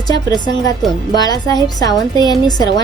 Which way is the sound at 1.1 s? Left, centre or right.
Centre.